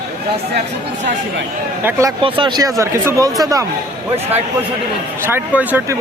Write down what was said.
যাচ্ছে 185 ভাই। 1,85,000। কিছু বলছে দাম? ওই 60-65 বলছে। 60-65।